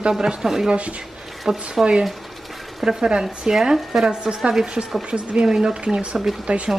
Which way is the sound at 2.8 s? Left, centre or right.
Centre.